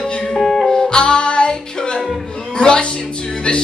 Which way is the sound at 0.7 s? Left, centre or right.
Left.